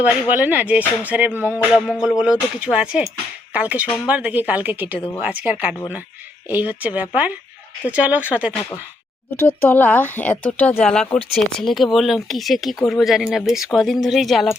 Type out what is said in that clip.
বাড়ি বলে না যে সংসারের মঙ্গল অমঙ্গল বলেও তো কিছু আছে। কালকে সোমবার, দেখি কালকে কেটে দেবো, আজকে আর কাটবো না। এই হচ্ছে ব্যাপার। তো চলো সাথে থাকো। দুটো তলা এতটা জ্বালা করছে, ছেলেকে বললাম কিসে কি করবো জানি না, বেশ কদিন ধরেই জ্বালা।